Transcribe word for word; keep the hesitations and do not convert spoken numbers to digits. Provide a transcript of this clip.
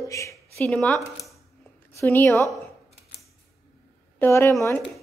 Cinema, Suneo, Doraemon.